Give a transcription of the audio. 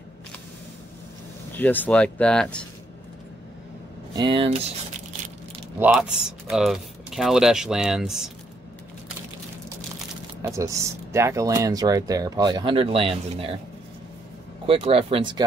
Just like that. And lots of Kaladesh lands. That's a stack of lands right there. Probably 100 lands in there. Quick reference guide.